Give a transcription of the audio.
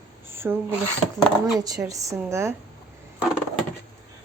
Şu bulaşıklığımın içerisinde.